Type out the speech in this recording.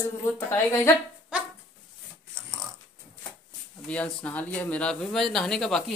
रोज पटाएगा ही झट। अभी अंश नहा लिया मेरा, अभी मैं नहाने का बाकी।